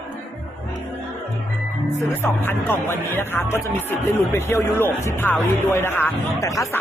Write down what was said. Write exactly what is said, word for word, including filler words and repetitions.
ซื้อ สองพัน กล่องวันนี้นะคะ ก็จะมีสิทธิ์ได้ลุ้นไปเที่ยวยุโรปที่ปารีสด้วยนะคะ แต่ถ้า